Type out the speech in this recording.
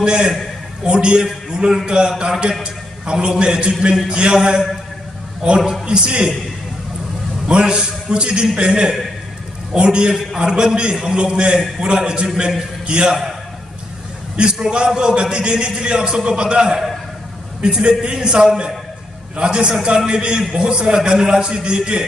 ने ODF rural का target हम लोग ने अचीवमेंट किया है और इसी वर्ष कुछ ही दिन पहले ODF urban भी हम लोग ने पूरा अचीवमेंट किया। इस प्रोग्राम को गति देने के लिए आप सबको पता है, पिछले 3 साल में राज्य सरकार ने भी बहुत सारा धनराशि दे के।